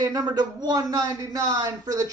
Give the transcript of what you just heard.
Number to 199 for the